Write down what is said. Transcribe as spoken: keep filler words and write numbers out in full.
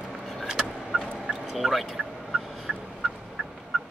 蓬莱軒。